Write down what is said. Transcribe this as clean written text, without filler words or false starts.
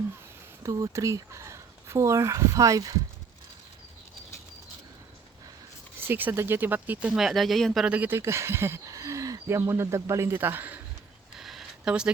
2, 3, 4, 5, 6 adda ti batiten maya daya yan pero dagitoy di amunod dagbalin dita. Tapos.